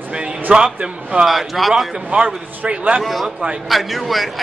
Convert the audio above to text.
Man, you dropped him. You rocked him hard with a straight left. It looked like. I knew what.